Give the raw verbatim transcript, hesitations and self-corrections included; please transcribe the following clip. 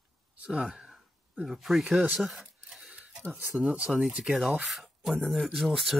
So, bit of a precursor. That's the nuts I need to get off when the new exhaust